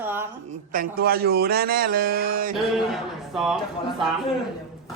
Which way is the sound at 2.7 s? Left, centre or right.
Centre.